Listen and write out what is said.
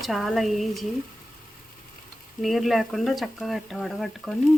చాలా ఈజీ. నీరు లేకుండా చక్కగా ఇట్లా వడగట్టుకొని.